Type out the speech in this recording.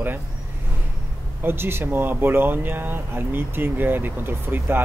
Oggi siamo a Bologna al meeting dei Control for Italia.